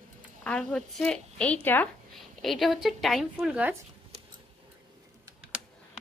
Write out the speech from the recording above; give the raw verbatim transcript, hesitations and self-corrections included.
আর হচ্ছে এইটা, এইটা হচ্ছে টাইম ফুল গাছ।